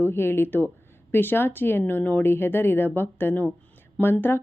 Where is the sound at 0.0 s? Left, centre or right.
Left.